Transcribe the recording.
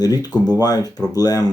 Рідко бувають проблеми.